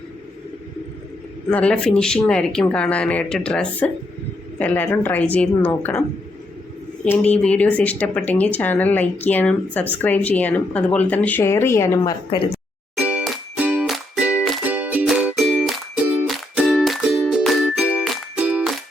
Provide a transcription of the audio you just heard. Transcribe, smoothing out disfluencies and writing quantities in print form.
നല്ല ഫിനിഷിംഗ് ആയിരിക്കും കാണാനായിട്ട് ഡ്രസ്സ്. എല്ലാവരും ട്രൈ ചെയ്ത് നോക്കണം. എന്റെ ഈ വീഡിയോസ് ഇഷ്ടപ്പെട്ടെങ്കിൽ ചാനൽ ലൈക്ക് ചെയ്യാനും സബ്സ്ക്രൈബ് ചെയ്യാനും അതുപോലെ തന്നെ ഷെയർ ചെയ്യാനും മറക്കരുത്.